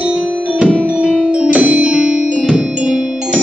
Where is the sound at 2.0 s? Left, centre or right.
Centre.